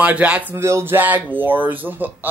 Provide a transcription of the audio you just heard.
My Jacksonville Jaguars.